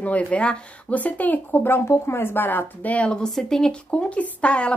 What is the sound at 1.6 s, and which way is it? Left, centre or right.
Speech, left.